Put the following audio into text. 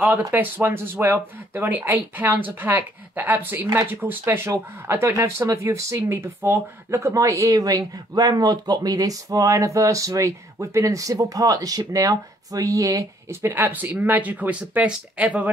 Are the best ones as well. They're only £8 a pack. They're absolutely magical special. I don't know if some of you have seen me before. Look at my earring. Ramrod got me this for our anniversary. We've been in a civil partnership now for a year. It's been absolutely magical. It's the best ever.